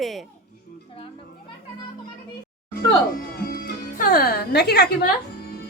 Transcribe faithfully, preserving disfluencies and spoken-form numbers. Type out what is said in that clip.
তো হ্যাঁ, নাকি কাকিমা?